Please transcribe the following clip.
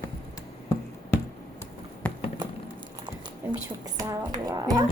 Benimki çok güzel valla.